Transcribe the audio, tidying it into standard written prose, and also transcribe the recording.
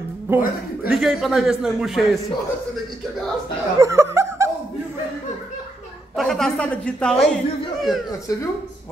Liga aí pra nós ver se nós murcha esse. Nossa, daqui quer me arrastar. Ao vivo ainda. Tá cadastrada digital aí? Ao vivo, você viu?